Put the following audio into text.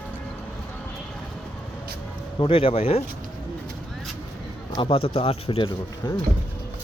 Road এটা ভাই, হ্যাঁ, আপাতত 8 ফিটের রোড। হ্যাঁ।